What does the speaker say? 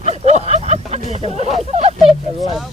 โอ้ดีจัง อะไร